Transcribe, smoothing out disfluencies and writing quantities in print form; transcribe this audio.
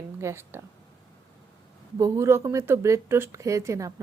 গ্যাসটা। বহু রকমের তো ব্রেড টোস্ট খেয়েছেন আপনারা।